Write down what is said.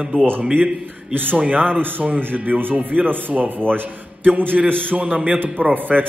Dormir e sonhar os sonhos de Deus, ouvir a sua voz, ter um direcionamento profético.